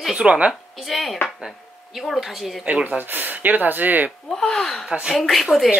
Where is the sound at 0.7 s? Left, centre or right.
Centre.